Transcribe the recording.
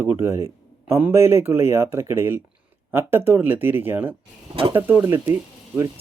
കൂട്ടുകാരെ, പമ്പയിലേക്കുള്ള യാത്രക്കിടയിൽ അട്ടത്തോടിലെത്തിയിരിക്കുകയാണ്. അട്ടത്തോടിലെത്തി ഒരു